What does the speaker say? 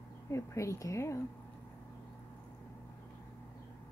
You're a pretty girl.